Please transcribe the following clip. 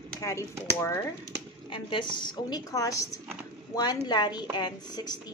Carrefour. And this only cost 1 lari and 60